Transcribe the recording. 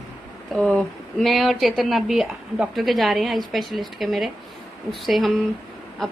तो मैं और चेतन अभी डॉक्टर के जा रहे हैं, आई स्पेशलिस्ट के मेरे, उससे हम।